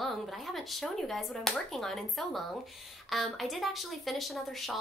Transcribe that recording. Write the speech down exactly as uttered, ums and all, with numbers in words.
But I haven't shown you guys what I'm working on in so long. Um, I did actually finish another shawl.